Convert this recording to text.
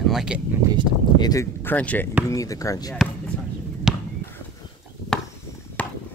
And lick it and taste it. You need to crunch it. You need to crunch. Yeah, it's fine.